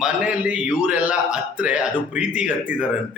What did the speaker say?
ಮನೆಯಲ್ಲಿ ಇವರೆಲ್ಲ ಹತ್ರೆ ಅದು ಪ್ರೀತಿಗೆ ಹತ್ತಿದಾರಂತೆ.